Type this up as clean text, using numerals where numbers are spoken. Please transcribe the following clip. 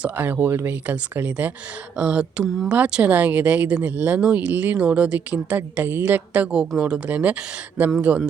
Old ವೆಹಿಕಲ್ಸ್ಗಳಿದೆ. ತುಂಬ ಚೆನ್ನಾಗಿದೆ. ಇದನ್ನೆಲ್ಲನೂ ಇಲ್ಲಿ ನೋಡೋದಕ್ಕಿಂತ ಡೈರೆಕ್ಟಾಗಿ ಹೋಗಿ ನೋಡಿದ್ರೇ ನಮಗೆ ಒಂದು.